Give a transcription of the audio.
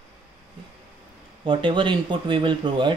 Whatever input we will provide,